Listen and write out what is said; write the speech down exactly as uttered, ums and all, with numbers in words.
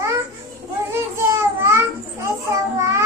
Gurudeva Basava.